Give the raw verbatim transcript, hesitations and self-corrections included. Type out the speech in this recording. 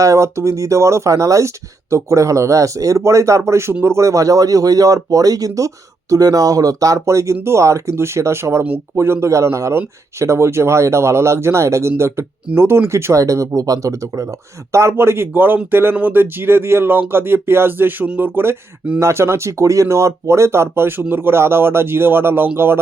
এবার তুমি দিতে পারো, ফাইনালাইজড তো করে ফেলো, ব্যাস। এরপরেই তারপরে সুন্দর করে ভাজাভাজি হয়ে যাওয়ার পরেই কিন্তু তুলে নেওয়া হলো। তারপরে কিন্তু আর কিন্তু সেটা সবার মুখ পর্যন্ত গেল না, কারণ সেটা বলছে ভাই এটা ভালো লাগছে না, এটা কিন্তু একটা নতুন কিছু আইটেমে রূপান্তরিত করে দাও। তারপরে কি গরম তেলের মধ্যে জিরে দিয়ে, লঙ্কা দিয়ে, পেঁয়াজ দিয়ে সুন্দর করে নাচানাচি করিয়ে নেওয়ার পরে তারপরে সুন্দর করে আদা বাটা, জিরে বাটা, লঙ্কা বাটা।